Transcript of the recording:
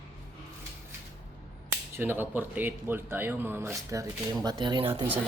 So naka 48 volt tayo mga master. Ito yung battery natin sa